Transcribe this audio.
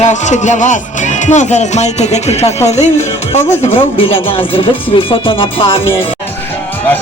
Краще для вас. Ну а зараз маєте декілька хвилин. Павло Зібров біля нас, зробить собі фото на пам'ять.